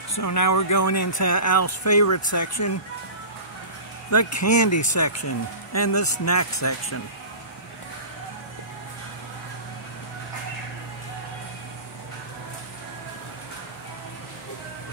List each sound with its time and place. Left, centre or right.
0.1 s speech: left
4.1 s speech: left